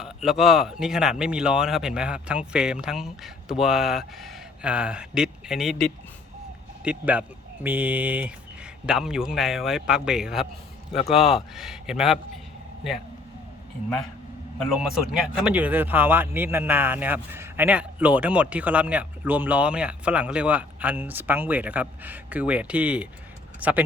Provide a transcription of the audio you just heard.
แล้วก็นี่ขนาดไม่มีล้อนะครับเห็นไหมครับ ทั้งเฟรมทั้งตัว disc อันนี้ disc แบบมี drum อยู่ข้างในไว้พักเบรกครับ แล้วก็เห็นไหมครับ เนี่ย เห็นไหม มันลงมาสุดเงี้ยถ้ามันอยู่ในสภาวะนี้นานๆเนี่ยครับไอเนี้ย load ทั้งหมดที่เขารับเนี่ยรวมล้อเนี่ยฝรั่งเขาเรียกว่า unsprung weight นะครับ คือ weight ที่ suspension.